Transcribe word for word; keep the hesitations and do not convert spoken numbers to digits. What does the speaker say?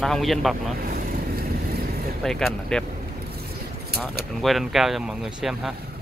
Nó không có dính bọc nữa. Cái tay cành là đẹp. Đó, để mình quay lên cao cho mọi người xem ha.